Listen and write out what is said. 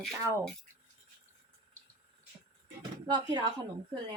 เตา รอบที่เราเอาขนมขึ้นแล้ว